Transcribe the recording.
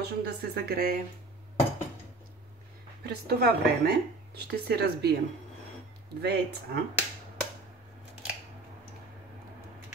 Можем да се загрее. През това време ще си разбием две яйца.